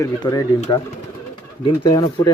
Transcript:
ভিতরে ডিমটা, ডিম তো এখনো ফুটে।